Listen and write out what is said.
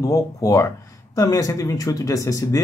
Dual Core. Também é 128 de SSD.